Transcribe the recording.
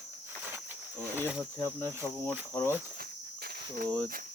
তো এই হচ্ছে আপনার সর্বমোট খরচ। তো।